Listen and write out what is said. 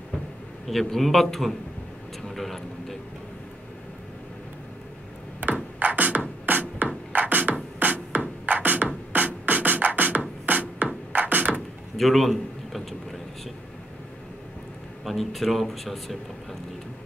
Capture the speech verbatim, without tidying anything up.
이게 문바톤 장르라는 건데, 요런 약간 좀 뭐라 해야 되지? 많이 들어보셨을 법한 리듬?